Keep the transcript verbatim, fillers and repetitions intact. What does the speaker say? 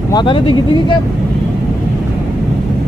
Muatannya tinggi-tinggi, Cap.